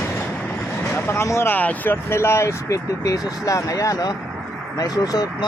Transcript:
Napakamura. Short nila is 50 pesos lang. Ayan, oh. May susuot mo.